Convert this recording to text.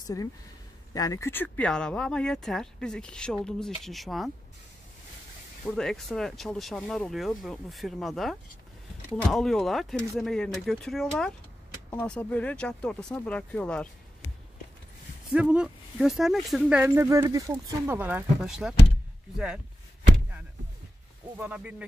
Göstereyim. Yani küçük bir araba ama yeter. Biz iki kişi olduğumuz için şu an. Burada ekstra çalışanlar oluyor bu firmada. Bunu alıyorlar, temizleme yerine götürüyorlar. Ondan sonra böyle cadde ortasına bırakıyorlar. Size bunu göstermek istedim. Berlin'de böyle bir fonksiyon da var arkadaşlar. Güzel. Yani U-Bahn'a binmek.